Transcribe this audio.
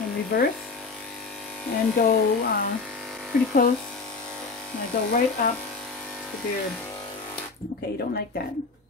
And reverse and go pretty close. And I go right up the beard. Okay, you don't like that.